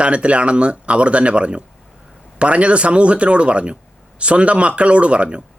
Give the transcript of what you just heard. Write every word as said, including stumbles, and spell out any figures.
സ്ഥാനത്തിലാണെന്ന് അവർ തന്നെ പറഞ്ഞു. പറഞ്ഞത് സമൂഹത്തിനോട് പറഞ്ഞു, സ്വന്തം മക്കളോട് പറഞ്ഞു.